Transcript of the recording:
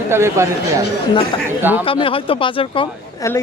না, মোকামে হয়তো বাজার কম।